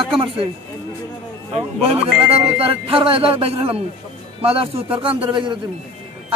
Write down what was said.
ধাক্কা মারছে। মাদার তোর কান ধরে বেগিরে দিম।